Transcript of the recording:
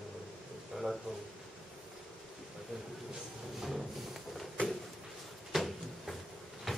לילה טוב.